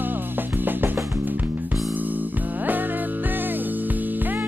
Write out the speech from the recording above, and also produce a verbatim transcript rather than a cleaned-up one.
Anything.